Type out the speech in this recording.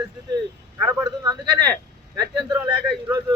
పరిస్థితి కనబడుతుంది. అందుకనే గత్యంతరం లేక ఈరోజు.